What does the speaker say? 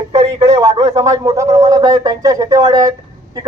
शेतकरी इकडे वाडवळ समाज मोठ्या प्रमाणात आहे, त्यांच्या शेतेवाड्या आहेत.